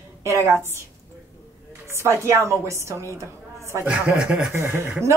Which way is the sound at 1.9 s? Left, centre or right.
Right.